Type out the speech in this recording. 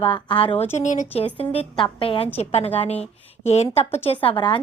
ఆ రోజు నేను చేసింది తప్పే అని చెప్పాను కానీ ఏం తప్పు చేసావరా అని.